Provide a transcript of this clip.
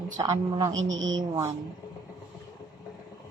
Saan mo lang iniiwan.